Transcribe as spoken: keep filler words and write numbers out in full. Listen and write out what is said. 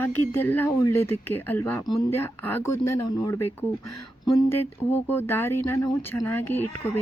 ಆಗಿದ್ದೆಲ್ಲ ಒಳ್ಳೆಯದಕ್ಕೆ ಅಲ್ವಾ? ಮುಂದೆ ಆಗೋದನ್ನ ನಾವು ನೋಡಬೇಕು, ಮುಂದೆ ಹೋಗೋ ದಾರಿನ ನಾವು ಚೆನ್ನಾಗಿ ಇಟ್ಕೋಬೇಕು.